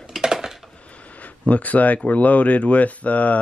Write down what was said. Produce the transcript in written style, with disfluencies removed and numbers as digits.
Looks like we're loaded with